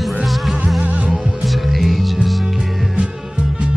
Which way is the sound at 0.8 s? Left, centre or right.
Right.